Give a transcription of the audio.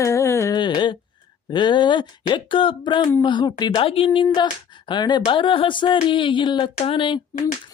ಏ, ಏಕೋ ಬ್ರಹ್ಮ ಹುಟ್ಟಿದಾಗಿನಿಂದ ಹಣೆ ಬರಹ ಸರಿ ಇಲ್ಲ ತಾನೆ.